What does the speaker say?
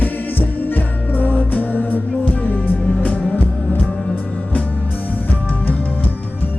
ฉันยังรอเธอไม่ห่าง